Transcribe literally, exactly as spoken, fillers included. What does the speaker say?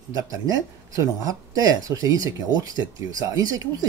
だったりね、そういうのがあって、そして隕石が落ちてっていうさ、隕石落ちて。